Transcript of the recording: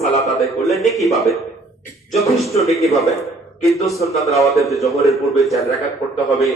সালাত আদায় করলে নেকি পাবেন, যথেষ্ট নেকি পাবেন। কিন্তু সুন্নাত রাওয়াতেব যে জোহরের পূর্বে 4 রাকাত পড়তে হবে।